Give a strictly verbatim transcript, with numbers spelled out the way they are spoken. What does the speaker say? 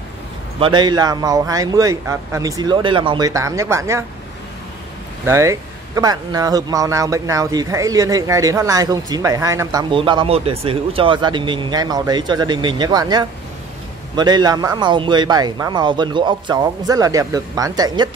Và đây là màu hai mươi, à, à mình xin lỗi, đây là màu mười tám nhé các bạn nhé. Đấy, các bạn hợp màu nào mệnh nào thì hãy liên hệ ngay đến hotline không chín bảy hai năm tám bốn ba ba một để sở hữu cho gia đình mình ngay màu đấy cho gia đình mình nhé các bạn nhé. Và đây là mã màu mười bảy, mã màu vân gỗ óc chó cũng rất là đẹp, được bán chạy nhất.